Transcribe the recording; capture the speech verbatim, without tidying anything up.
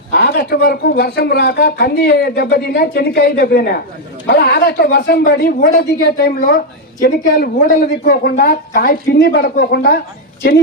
August వరకు వర్షం రాక కంది దెబ్బతినా, చెనికాయ దెబ్బతినా. మళ్ళీ ఆగస్టు వర్షం పడి ఊడ దిగే టైంలో చెనికాయలు ఊడలు దిక్కోకుండా, కాయ పిన్ని పడుకోకుండా చెని.